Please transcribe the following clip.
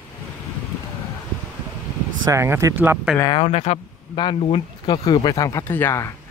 แสงอาทิตย์ลับไปแล้วนะครับ ด้านนู้นก็คือไปทางพัทยา